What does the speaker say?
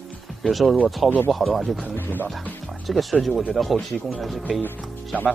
有时候如果操作不好的话，就可能顶到它啊。这个设计我觉得后期工程师可以想办法。